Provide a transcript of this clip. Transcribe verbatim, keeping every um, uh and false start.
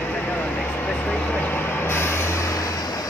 Ayun, expressway ito eh.